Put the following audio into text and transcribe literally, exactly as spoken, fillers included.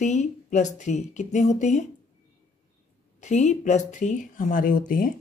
Three plus three कितने होते हैं? Three plus three हमारे होते हैं।